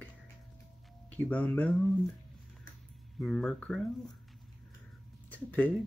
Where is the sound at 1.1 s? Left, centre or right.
Centre.